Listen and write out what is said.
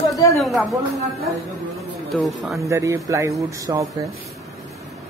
तो अंदर ये प्लाईवुड शॉप है।